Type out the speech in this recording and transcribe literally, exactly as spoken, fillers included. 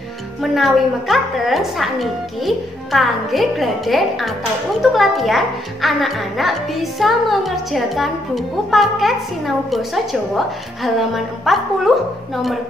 Menawi mekaten, sakniki kangge gladen atau untuk latihan, anak-anak bisa mengerjakan buku paket Sinau Basa Jawa halaman empat puluh nomor.